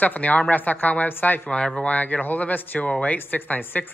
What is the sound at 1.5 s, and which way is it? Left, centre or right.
Speech, left.